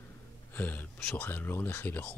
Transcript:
سخنران خیلی.